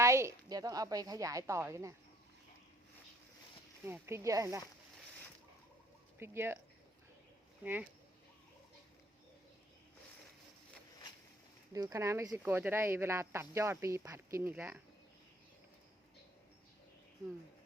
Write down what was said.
เดี๋ยวต้องเอาไปขยายต่อกันเนี่ย เนี่ยพริกเยอะเห็นปะ พริกเยอะ นะ ดูคะน้าเม็กซิโกจะได้เวลาตัดยอดไปผัดกินอีกแล้ว